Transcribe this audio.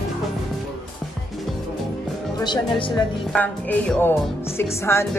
Puro Chanel sila dito. Ang AO, 600.